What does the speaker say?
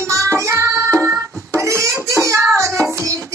माया, रीति और।